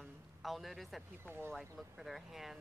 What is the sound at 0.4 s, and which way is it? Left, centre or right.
Speech, centre.